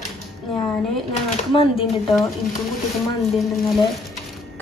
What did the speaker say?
ഞങ്ങൾക്ക് മന്തി ഉണ്ട് കേട്ടോ. എനിക്കും കുട്ടിക്കും മന്തി ഉണ്ട് ഇന്നലെ.